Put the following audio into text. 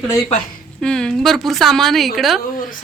इकडे पाय. भरपूर सामान आहे इकडं.